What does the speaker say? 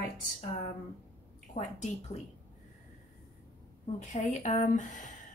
quite deeply. Okay.